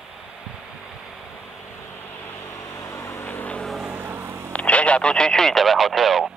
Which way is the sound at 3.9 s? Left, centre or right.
Right.